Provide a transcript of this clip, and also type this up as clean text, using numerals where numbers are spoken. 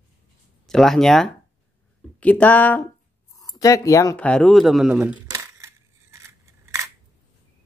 Celahnya. Kita cek yang baru teman-teman.